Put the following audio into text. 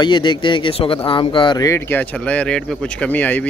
आइए देखते हैं कि इस वक्त आम का रेट क्या चल रहा है। रेट में कुछ कमी आई भी।